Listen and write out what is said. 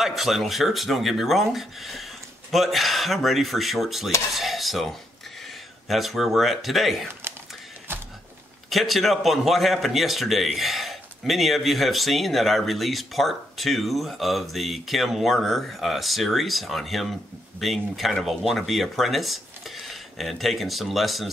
I like flannel shirts, don't get me wrong, but I'm ready for short sleeves. So that's where we're at today. Catching up on what happened yesterday. Many of you have seen that I released part 2 of the Kim Werner series on him being kind of a wannabe apprentice and taking some lessons.